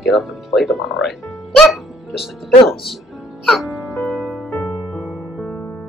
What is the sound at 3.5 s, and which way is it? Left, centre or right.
Music, centre.